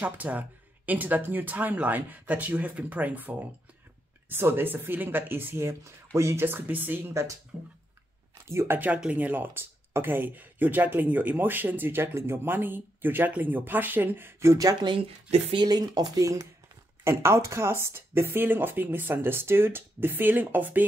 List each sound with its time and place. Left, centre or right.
0.0 s speech: right
6.4 s speech: right
7.5 s a sound: centre
8.5 s speech: right
8.7 s speech: right
14.6 s speech: right
17.0 s speech: right